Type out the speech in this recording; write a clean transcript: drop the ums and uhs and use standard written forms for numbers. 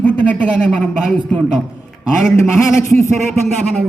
పుట్టినట్టుగానే మనం భావిస్తూ ఉంటాం. ఆవిడ్ని మహాలక్ష్మి స్వరూపంగా మనం.